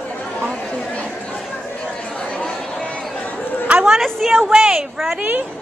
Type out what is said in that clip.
I want to see a wave. Ready?